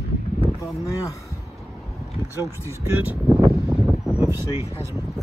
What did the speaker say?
Bottom there, exhaust is good. Obviously hasn't